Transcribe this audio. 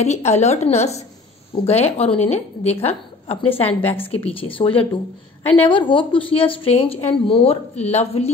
Very alertness वो गए और उन्होंने देखा अपने सैंड बैग्स के पीछे। Soldier 2, I never hope to see a strange and more lovely.